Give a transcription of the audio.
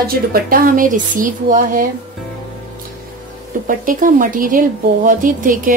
जो दुपट्टा हमें रिसीव हुआ है, दुपट्टे का मटेरियल बहुत ही थिक है।